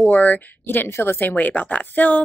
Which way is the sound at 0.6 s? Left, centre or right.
Left.